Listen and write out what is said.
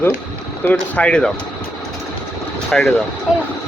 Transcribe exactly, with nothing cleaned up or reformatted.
তুমি একটু সাইডে দাও, সাইডে দাও।